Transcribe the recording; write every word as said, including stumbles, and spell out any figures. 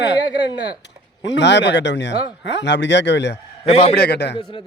கேக்குறேன். நான் எப்போ கேட்டேன் உன்னைய? நான் அப்படி கேட்கவே இல்லையா? எப்போ அப்படியே கேட்டேன்?